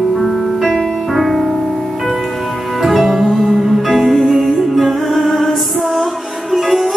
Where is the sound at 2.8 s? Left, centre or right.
Centre.